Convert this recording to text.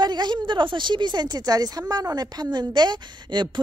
짜리가 힘들어서 12cm짜리 3만원에 팠는데,